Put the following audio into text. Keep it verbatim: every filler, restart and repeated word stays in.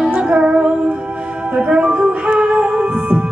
The girl, the girl who has.